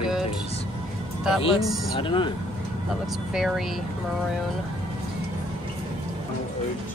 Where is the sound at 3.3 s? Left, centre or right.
Centre.